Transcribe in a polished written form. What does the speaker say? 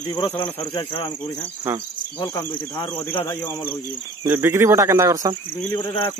2 ବରଷ ହେଲାନ ସାରୁ ଚାଷ ଆମେ କରୁଛେଁ। ହଁ। ଭଲ୍ କାମ ଦଉଛେ, ଧାନରୁ ଅଧିକା ଇଏ ଅମଲ ହଉଛେ। ଯେ ବିକ୍ରି ବଟା କେନ୍ତା କରସନ୍? ବିକ୍ରି ବଟାଟା।